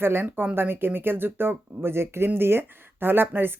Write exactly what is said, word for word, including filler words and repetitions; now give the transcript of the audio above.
ফেলেন কম দামি কেমিক্যালযুক্ত যে ক্রিম দিয়ে, তাহলে আপনার।